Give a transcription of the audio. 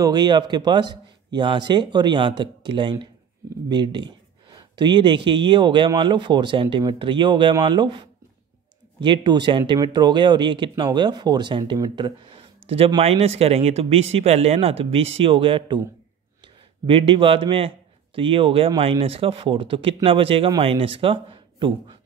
हो गई आपके पास यहाँ से और यहाँ तक की line BD। तो ये देखिए ये हो गया मान लो 4 सेंटीमीटर, ये हो गया मान लो ये 2 सेंटीमीटर हो गया और ये कितना हो गया 4 सेंटीमीटर। तो जब माइनस करेंगे तो BC पहले है ना, तो BC हो गया 2, BD बाद में है तो ये हो गया माइनस का 4, तो कितना बचेगा माइनस का 2।